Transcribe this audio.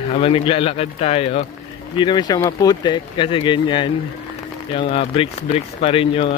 Habang naglalakad tayo, hindi naman siya maputik kasi ganyan. Yung bricks-bricks pa rin yung